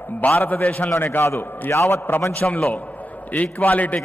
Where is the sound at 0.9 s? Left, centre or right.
Left.